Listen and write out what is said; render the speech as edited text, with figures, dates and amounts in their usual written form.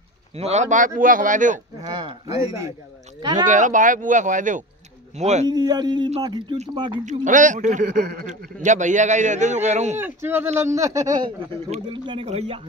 No कह रहा bye पुआ खवा दो। हाँ। नो कह रहा बाय पुआ खवा दो। मोए। अरे माँ की चूत, माँ की चूत। अरे जब भैया का ही रहते जो कह रहा हूँ। चूत लंदे। चूत लंदे का भैया।